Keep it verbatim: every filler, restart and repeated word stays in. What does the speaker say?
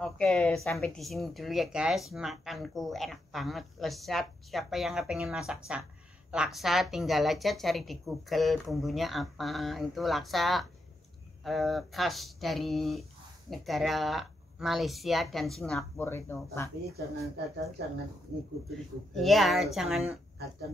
Oke, sampai di sini dulu ya guys. Makanku enak banget, lezat. Siapa yang nggak pengen masak laksa, tinggal aja cari di Google bumbunya apa. Itu laksa eh, khas dari negara Malaysia dan Singapura itu, Pak. Tapi jangan kadang jangan ngikutin Google. Iya, jangan. Kadang.